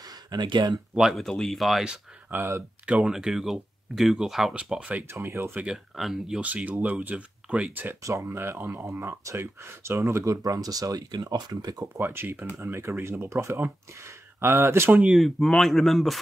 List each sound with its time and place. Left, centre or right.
0.0 s a sound: right
0.9 s speech: centre
1.2 s speech: centre
2.3 s speech: right
2.9 s speech: centre
4.6 s speech: centre
5.0 s speech: right
5.9 s speech: centre
6.4 s speech: centre
8.0 s speech: right
12.0 s speech: right
15.1 s speech: centre